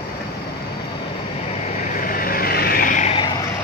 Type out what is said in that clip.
(no speech)